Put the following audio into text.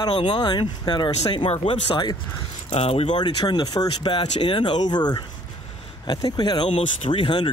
Online at our St. Mark website. We've already turned the first batch in. Over, I think we had almost 300.